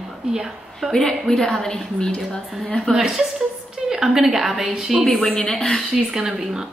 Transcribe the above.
Yeah. But we don't have any media person here. But no, it's just us two. I'm gonna get Abby. We'll be winging it. She's gonna be